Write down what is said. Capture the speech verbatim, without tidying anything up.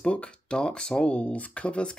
Book, Dark Souls, covers.